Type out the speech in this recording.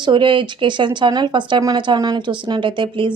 Surya Education channel. First time మన ఛానల్ని చూస్తున్నట్టయితే ప్లీజ్.